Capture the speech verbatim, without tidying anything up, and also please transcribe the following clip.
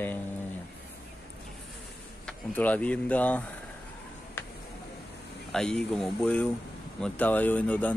Eh, monto la tienda allí como puedo, como estaba lloviendo tanto.